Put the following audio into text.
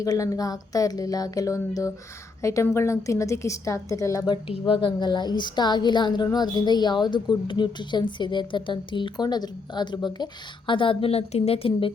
ನನ್ಗೆ ಆಗ್ತಾ ಇರಲಿಲ್ಲ. ಕೆಲವೊಂದು ಐಟಮ್ಗಳು ನಂಗೆ ತಿನ್ನೋದಕ್ಕೆ ಇಷ್ಟ ಆಗ್ತಿರಲಿಲ್ಲ. ಬಟ್ ಇವಾಗ ಹಂಗಲ್ಲ, ಇಷ್ಟ ಆಗಿಲ್ಲ ಅಂದ್ರೂ ಅದರಿಂದ ಯಾವುದು ಗುಡ್ ನ್ಯೂಟ್ರಿಷನ್ಸ್ ಇದೆ ಅಂತ ನಾನು ತಿಳ್ಕೊಂಡು ಅದ್ರ ಬಗ್ಗೆ ಅದಾದಮೇಲೆ ನಾನು ತಿಂದೇ ತಿನ್ನಬೇಕು.